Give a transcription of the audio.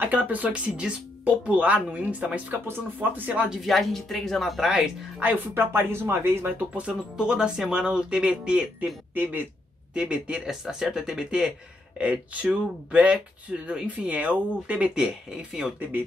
Aquela pessoa que se diz popular no Insta, mas fica postando foto, sei lá, de viagem de 3 anos atrás. Ah, eu fui pra Paris uma vez, mas tô postando toda semana no TBT, TBT, é certo? É TBT? É To Back to... Enfim, é o TBT. Enfim, é o TBT.